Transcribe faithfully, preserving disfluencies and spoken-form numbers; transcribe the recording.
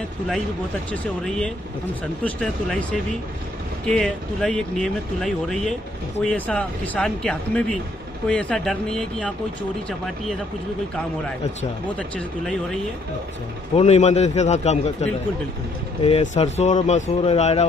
तुलाई भी बहुत अच्छे से हो रही है। हम संतुष्ट हैं तुलाई से भी कि तुलाई एक नियमित तुलाई हो रही है। कोई ऐसा किसान के हक में भी कोई ऐसा डर नहीं है कि यहाँ कोई चोरी चपाटी ऐसा कुछ भी कोई काम हो रहा है। अच्छा। बहुत अच्छे से तुलाई हो रही है। अच्छा, पूर्ण ईमानदारी के साथ काम कर बिल्कुल बिल्कुल। ये सरसों और मसूर रायड़ा।